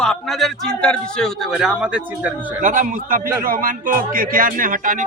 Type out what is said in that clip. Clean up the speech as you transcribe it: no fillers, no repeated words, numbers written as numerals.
আপনাদের চিন্তার বিষয় হতে পারে, আমাদের চিন্তার বিষয়। दादा, मुस्ताफिजुर रहमान को केकेआर ने हटाने।